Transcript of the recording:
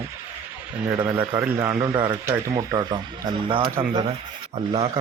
പിന്നെ ഇടനിലക്കാരില്ലാണ്ടും ഡയറക്റ്റായിട്ട് മുട്ട കേട്ടോ. എല്ലാ ചന്തന എല്ലാ.